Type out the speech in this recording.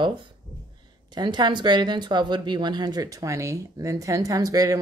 10 times greater than 12 would be 120. And then 10 times greater than